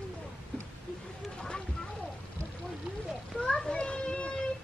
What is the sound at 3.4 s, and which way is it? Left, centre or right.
Children playing, left.